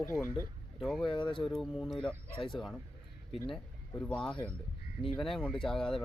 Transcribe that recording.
രോഹുണ്ട്. രോഹു ഏകദേശം ഒരു 3 kilo size കാണും. പിന്നെ ഒരു വാഹയുണ്ട്. ഇനി ഇവനെയും കൊണ്ട് ചാകാതെ.